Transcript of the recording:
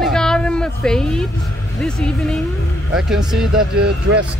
Garm fete this evening. I can see that you dressed.